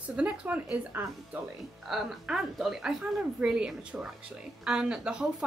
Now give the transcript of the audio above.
So the next one is Aunt Dolly. Aunt Dolly, I found her really immature actually, and the whole